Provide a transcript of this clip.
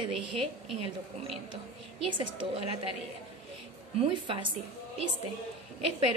Dejé en el documento. Y esa es toda la tarea. Muy fácil, ¿viste? Espero.